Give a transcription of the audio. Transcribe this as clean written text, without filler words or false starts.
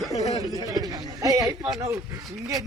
IPhone ಹಿಂಗೆ.